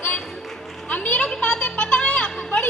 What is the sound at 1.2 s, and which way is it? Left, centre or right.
Music, centre.